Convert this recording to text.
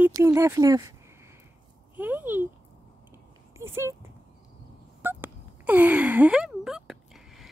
Love, love. Hey, is it? Boop. Boop.